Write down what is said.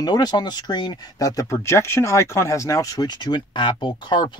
Notice on the screen that the projection icon has now switched to an Apple CarPlay.